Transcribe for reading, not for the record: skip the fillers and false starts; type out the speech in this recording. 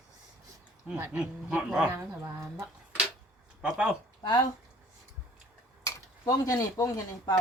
บัดอัน ฮ้อนบ่ นางถวานบ่ เป่าเป่า เป่า ป้งชะนี่ป้งชะนี่เป่า